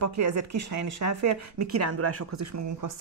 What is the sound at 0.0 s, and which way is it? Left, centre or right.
Speech, right.